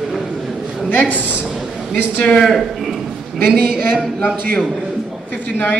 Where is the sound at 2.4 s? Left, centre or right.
Centre.